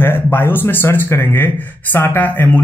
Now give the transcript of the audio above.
है बायोस में सर्च करेंगे साटा।